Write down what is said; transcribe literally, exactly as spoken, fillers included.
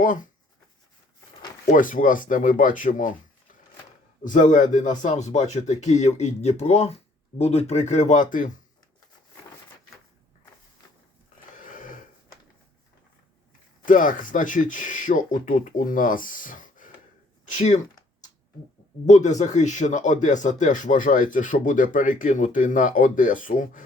Ось, власне, ми бачимо зелений NASAMS, бачите, Київ і Дніпро будуть прикривати. Так, значить, що отут у нас? Чи буде захищена Одеса, теж вважається, що буде перекинути на Одесу.